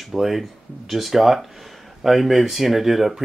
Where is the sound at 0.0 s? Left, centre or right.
Centre.